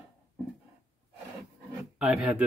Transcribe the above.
I've had